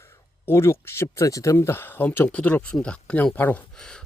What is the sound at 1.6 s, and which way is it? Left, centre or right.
Speech, left.